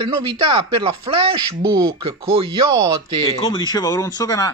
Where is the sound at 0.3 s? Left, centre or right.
Centre.